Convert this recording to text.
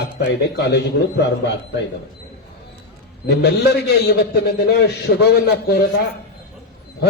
ಆಗ್ತಾ ಇದೆ, ಕಾಲೇಜುಗಳು ಪ್ರಾರಂಭ ಆಗ್ತಾ ಇದ್ದಾವೆ. ನಿಮ್ಮೆಲ್ಲರಿಗೆ ಇವತ್ತಿನ ದಿನ ಶುಭವನ್ನ ಕೋರದ.